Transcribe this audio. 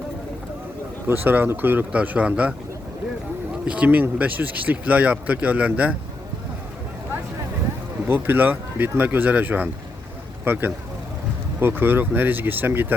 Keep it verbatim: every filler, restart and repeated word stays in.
Bu sıranı kuyrukta şu anda. iki bin beş yüz kişilik pilav yaptık öğlende. Bu pilav bitmek üzere şu anda. Bakın bu kuyruk nereye gitsem gider.